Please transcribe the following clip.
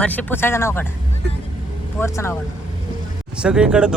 फरशी पुसायचं नाव काढ, पोरचं नाव काढ. सगळीकडे.